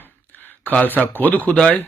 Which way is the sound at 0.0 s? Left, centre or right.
Left.